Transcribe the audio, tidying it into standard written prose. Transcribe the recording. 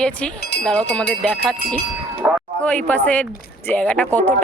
গেছি, দাঁড়াও তোমাদের দেখাচ্ছি। তো এই পাশের জায়গাটা কতটা।